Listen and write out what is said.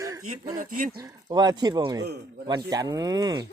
อาทิตย์วันอาทิตย์ วันอาทิตย์บ่มื้อนี้วันจันทร์